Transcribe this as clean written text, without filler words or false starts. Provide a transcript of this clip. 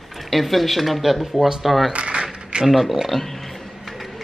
And finishing up that before I start another one.